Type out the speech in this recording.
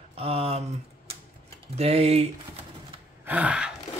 They...